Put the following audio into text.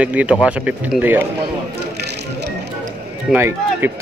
Dito ka sa 15 day. Night.